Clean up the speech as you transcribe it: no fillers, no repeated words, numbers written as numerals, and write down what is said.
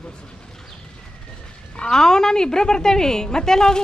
ನಾನು ಇಬ್ಬರು ಬರ್ತೇವಿ, ಮತ್ತೆಲ್ಲ ಹೋಗ್ಲಿ.